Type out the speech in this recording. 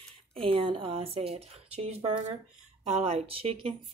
And I said cheeseburger. I like chicken.